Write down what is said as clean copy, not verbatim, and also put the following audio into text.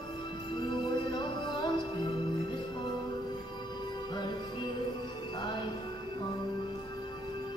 Through where no one's been before, but it feels like home.